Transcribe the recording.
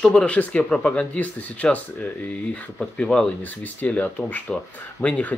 Чтобы российские пропагандисты сейчас их подпевалы не свистели о том, что мы не хотим.